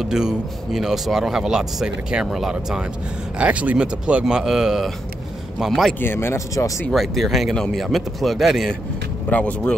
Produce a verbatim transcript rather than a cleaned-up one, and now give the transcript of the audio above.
Dude, you know, so I don't have a lot to say to the camera a lot of times. I actually meant to plug my uh my mic in, man. That's what y'all see right there hanging on me. I meant to plug that in, but I was real.